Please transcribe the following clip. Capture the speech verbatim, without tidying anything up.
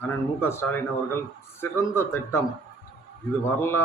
அண்ணன் மு க ஸ்டாலின் அவர்கள் சிறந்த திட்டம் இது. வரலாறு.